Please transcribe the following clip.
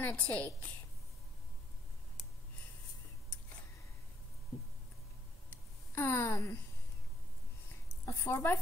Gonna take a 4x.